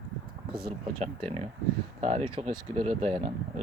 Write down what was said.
Kızılbacak deniyor. Tarihi çok eskilere dayanan.